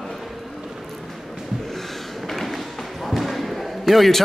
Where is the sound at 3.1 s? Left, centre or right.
Centre.